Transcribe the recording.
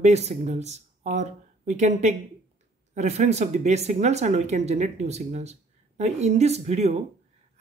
Base signals, or we can take reference of the base signals and we can generate new signals. Now in this video,